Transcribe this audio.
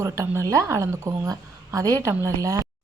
ஒரு டம்ளரில் அளந்துக்கோங்க. அதே டம்ளரில்.